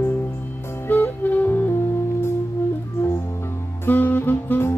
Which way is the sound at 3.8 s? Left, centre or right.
Left.